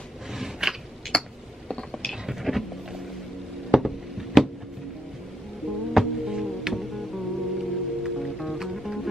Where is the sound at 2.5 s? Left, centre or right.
Centre.